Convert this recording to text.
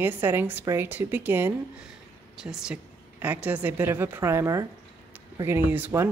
A setting spray to begin, just to act as a bit of a primer. We're going to use one